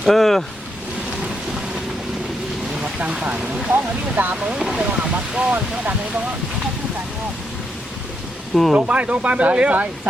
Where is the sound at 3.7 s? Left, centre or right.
Right.